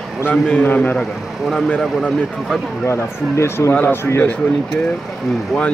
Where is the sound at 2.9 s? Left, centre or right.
Left.